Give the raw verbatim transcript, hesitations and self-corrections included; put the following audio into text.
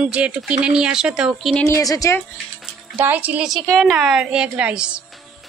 যে একটু কিনে নিয়ে আসো, তো ও কিনে নিয়ে এসেছে dry chilli chicken আর এগ রাইস।